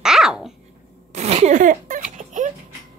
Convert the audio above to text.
Ow.